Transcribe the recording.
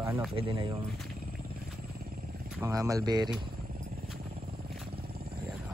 Ano, pwede na yung mga mulberry. Ayan.